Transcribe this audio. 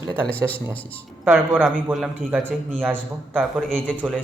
তালের শাঁস নিয়ে আসিস। তারপর আমি বললাম ঠিক আছে নিয়ে আসবো। তারপর এই যে চলে।